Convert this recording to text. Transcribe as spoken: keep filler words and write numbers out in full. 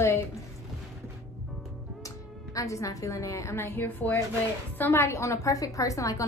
But I'm just not feeling that. I'm not here for it. But somebody on a perfect person, like on